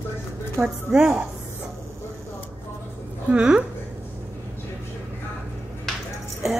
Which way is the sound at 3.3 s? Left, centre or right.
Centre.